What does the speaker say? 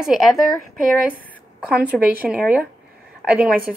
Say Eder Paradise Conservation Area. I think my sister.